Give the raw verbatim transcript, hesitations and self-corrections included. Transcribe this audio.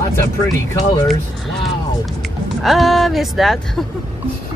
Lots of pretty colors. Wow. Ah, miss that.